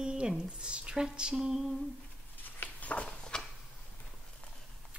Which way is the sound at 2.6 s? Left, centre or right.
Left.